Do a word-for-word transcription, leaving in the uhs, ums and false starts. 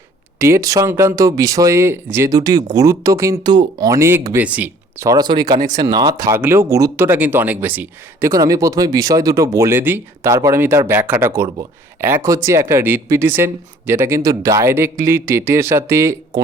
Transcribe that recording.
TET সংক্রান্ত বিষয়ে যে দুটি গুরুত্ব কিন্তু অনেক বেশি, সরাসরি কানেকশন না থাকলেও গুরুত্বটা কিন্তু অনেক বেশি। দেখুন, আমি প্রথমে বিষয় দুটো বলে দিই, তারপর আমি তার ব্যাখ্যাটা করব। এক হচ্ছে একটা রিট পিটিশন, যেটা কিন্তু ডাইরেক্টলি টেটের সাথে।